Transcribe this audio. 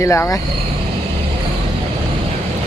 แล้วไง